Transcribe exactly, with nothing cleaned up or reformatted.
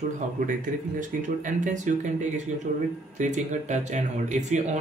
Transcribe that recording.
How to take three finger screenshot. And friends, you can take a screenshot with three finger touch and hold. If you